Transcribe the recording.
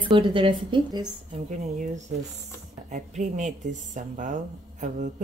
Let's go to the recipe. This, I'm going to use this. I pre-made this sambal. I will put